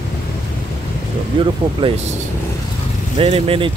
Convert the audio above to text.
So beautiful place. Many, many.